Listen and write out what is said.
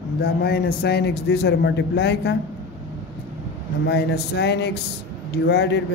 دا minus sin x دې سره multiply کا، نو minus sin x divided.